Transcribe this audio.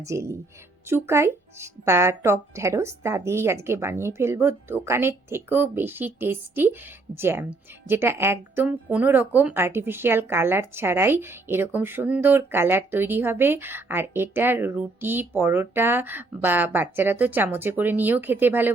Jelly, চুকাই বা টক ঢ্যাঁড়স, তা দিয়েই আজকে বানিয়ে ফেলবো দোকানের থেকেও বেশি টেস্টি জ্যাম, যেটা একদম কোনো রকম আর্টিফিশিয়াল কালার ছাড়াই এরকম সুন্দর কালার তৈরি হবে। আর এটার রুটি, পরোটা বা বাচ্চারা তো চামচে করে নিয়েও খেতে ভালো।